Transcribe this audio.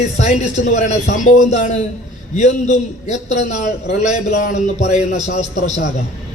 Scientist എന്ന് പറയുന്ന സംഭവം എന്താണ്? എന്തും എത്ര നാൾ റിലയബിൾ ആണെന്ന് പറയുന്ന ശാസ്ത്രശാഖ.